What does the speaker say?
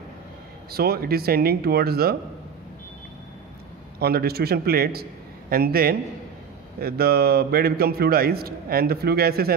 So it is sending towards the on the distribution plates, and then the bed become fluidized and the flue gases